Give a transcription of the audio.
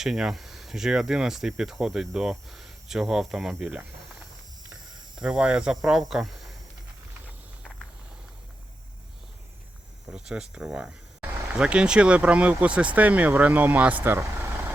G11 підходить до цього автомобіля. Триває заправка. Процес триває. Закінчили промивку системі в Renault Master.